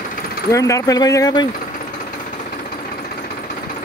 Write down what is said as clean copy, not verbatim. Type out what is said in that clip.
वो हम डार पहले भाई जगह भाई।